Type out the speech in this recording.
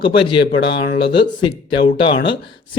പരിചയപ്പെടാനുള്ളത് sit ഔട്ടാണ്.